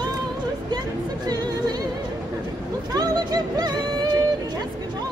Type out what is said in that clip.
Get some chili. We'll frolic and play the Eskimo.